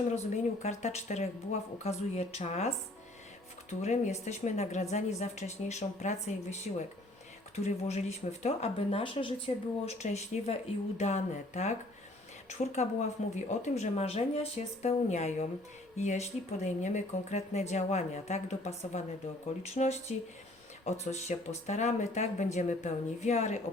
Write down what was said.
Rozumieniu karta czterech buław ukazuje czas, w którym jesteśmy nagradzani za wcześniejszą pracę i wysiłek, który włożyliśmy w to, aby nasze życie było szczęśliwe i udane, tak? Czwórka buław mówi o tym, że marzenia się spełniają, jeśli podejmiemy konkretne działania, tak, dopasowane do okoliczności, o coś się postaramy, tak, będziemy pełni wiary,